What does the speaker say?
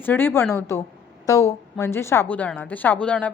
खिचडी बनवतो तो म्हणजे साबुदाणा. ते साबुदाणा.